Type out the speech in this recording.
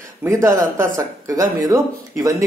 మిగతాదంతా చక్కగా మీరు ఇవన్నీ.